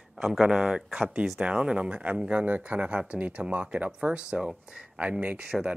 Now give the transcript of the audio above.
I'm gonna cut these down, and I'm gonna kind of have to need to mock it up first. So I make sure that